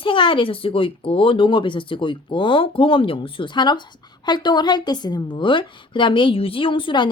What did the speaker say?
생활에서 쓰고 있고 농업에서 쓰고 있고 공업용수, 산업 활동을 할 때 쓰는 물, 그 다음에 유지용수라는